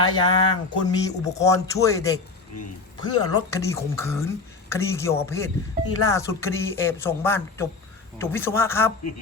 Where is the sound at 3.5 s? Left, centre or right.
Centre.